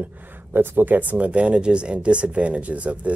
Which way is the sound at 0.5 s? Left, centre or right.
Right.